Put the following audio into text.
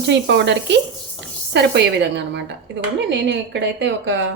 ఈ పౌడర్కి సరిపోయే విధంగా అనమాట. ఇదిగోండి, నేను ఇక్కడైతే ఒక